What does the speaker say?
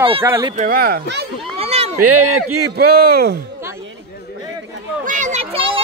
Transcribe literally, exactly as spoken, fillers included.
A buscar a Lipe, va. Bien, equipo.